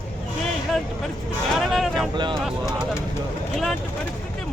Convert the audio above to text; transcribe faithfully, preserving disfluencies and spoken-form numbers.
ఇదే ఇలాంటి పరిస్థితి కేరళ రాష్ట్రంలో జరగదు. ఇలాంటి పరిస్థితి.